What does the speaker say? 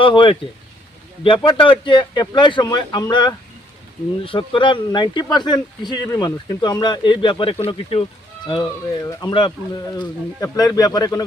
হয়েছে। ব্যাপারটা হচ্ছে, অ্যাপ্লাই সময় আমরা শতকরা 90% কৃষিজীবী মানুষ, কিন্তু আমরা এই ব্যাপারে কোনো কিছু আমরা অ্যাপ্লাইয়ের ব্যাপারে কোনো।